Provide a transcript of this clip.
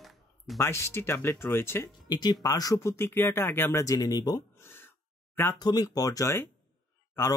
22টি tablet রয়েছে। এটির পার্শ্ব প্রতিক্রিয়াটা আগে আমরা জেনে নিব। প্রাথমিক পর্যায়ে কারো